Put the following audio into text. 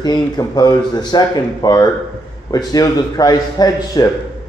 Composed the second part, which deals with Christ's headship.